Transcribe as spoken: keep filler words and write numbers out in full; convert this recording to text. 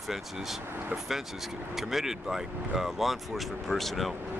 Offenses, offenses committed by uh, law enforcement personnel.